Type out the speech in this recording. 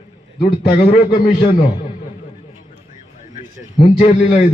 ದುಡ್ಡು ತೆಗೆದ್ರು ಕಮಿಷನ್. ಮುಂಚೆ ಇರ್ಲಿಲ್ಲ ಇದು.